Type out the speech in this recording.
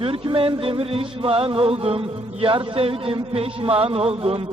Türkmendim rişvan oldum, yar sevdim pişman oldum.